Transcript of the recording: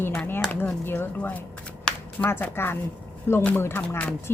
นะเนี่ยเงินเยอะด้วย มาจากการลงมือทำงานที่